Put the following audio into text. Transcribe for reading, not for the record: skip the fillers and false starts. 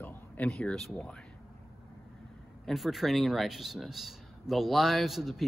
And here's why. And for training in righteousness, the lives of the people.